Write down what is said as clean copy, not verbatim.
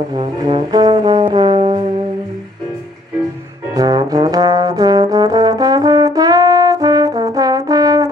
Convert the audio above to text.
(no speech)